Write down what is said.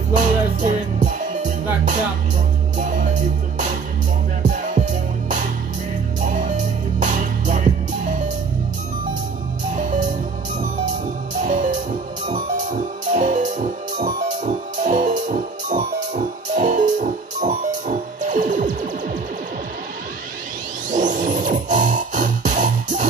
Lola's getting knocked out.